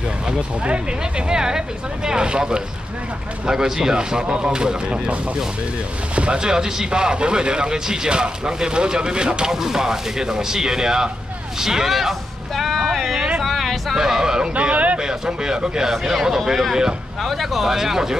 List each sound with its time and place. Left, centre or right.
1.3 s speech: centre
6.1 s speech: right
6.4 s speech: centre
9.5 s speech: centre
13.4 s a sound: centre
13.9 s speech: centre
14.5 s speech: right
15.0 s speech: centre
15.9 s speech: centre